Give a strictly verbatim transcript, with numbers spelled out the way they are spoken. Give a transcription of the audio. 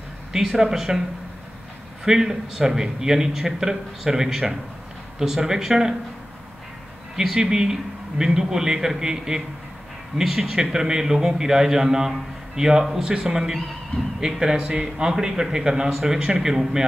तीसरा प्रश्न, field survey यानी क्षेत्र सर्वेक्षण। तो सर्वेक्षण किसी भी बिंदु को लेकर के एक निश्चित क्षेत्र में लोगों की राय जानना या उससे संबंधित एक तरह से आंकड़े इकट्ठे करना सर्वेक्षण के रूप में।